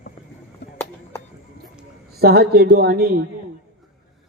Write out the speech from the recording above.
6 चेंडू आणि.